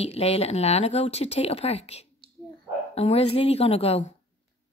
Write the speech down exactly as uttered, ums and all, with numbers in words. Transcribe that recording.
Layla and Lana go to Tayto Park? Yeah. And where's Lily gonna go?